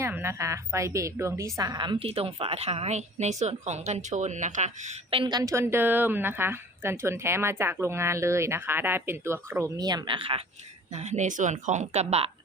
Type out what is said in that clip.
ยมนะคะ ไฟเบรกดวงที่ 3 ที่ตรงฝาท้ายในส่วนของกันชนนะคะ เป็นกันชนเดิมนะคะ กันชนแท้มาจากโรงงานเลยนะคะ ได้เป็นตัวโครเมียมนะคะนะในส่วนของกระบะ